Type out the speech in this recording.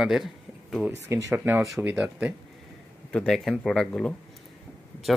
আপনাদের একটু স্ক্রিনশট নেওয়ার সুবিধার্থে একটু দেখেন প্রোডাক্টগুলো।